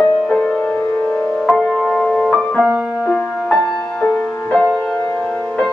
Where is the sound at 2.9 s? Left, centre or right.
Centre.